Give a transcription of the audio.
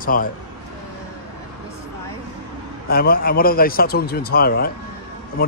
Thai? It was 5. And what do they start talking to you in Thai, right? And what